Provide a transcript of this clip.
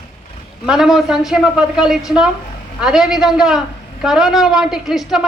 మనము సంక్షేమ పథకాలు ఇచ్చినాం. అదేవిధంగా కరోనా వంటి క్లిష్టమైన